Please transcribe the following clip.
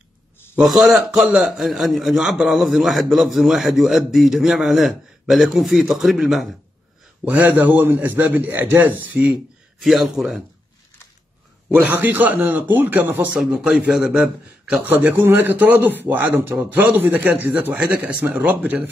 وقال قل أن يعبر عن لفظ واحد بلفظ واحد يؤدي جميع معناه، بل يكون فيه تقريب المعنى، وهذا هو من أسباب الإعجاز في القرآن. والحقيقة أننا نقول كما فصل ابن القيم في هذا الباب، قد يكون هناك ترادف وعدم ترادف. ترادف إذا كانت لذات واحدة كأسماء الرب جل.